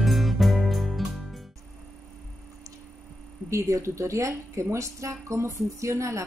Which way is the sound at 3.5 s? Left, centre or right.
Right.